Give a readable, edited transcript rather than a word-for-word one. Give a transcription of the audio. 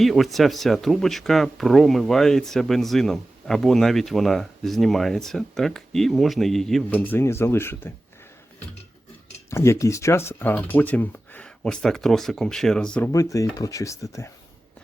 І оця вся трубочка промивається бензином, або навіть вона знімається, так, і можна її в бензині залишити якийсь час, а потім ось так тросиком ще раз зробити і прочистити.